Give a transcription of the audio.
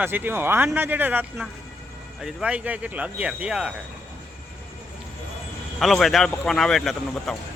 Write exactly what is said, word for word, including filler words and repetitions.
સિટીમાં વાહન ના જડે રાતના. હજી વાઈ ગઈ કેટલા, અગિયાર થયા હે. હાલો ભાઈ, દાળ પકવાન આવે એટલે તમને બતાવું.